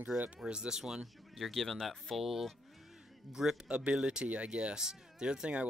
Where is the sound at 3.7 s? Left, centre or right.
Centre.